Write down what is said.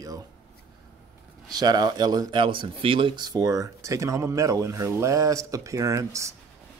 Shout out Allyson Felix for taking home a medal in her last appearance.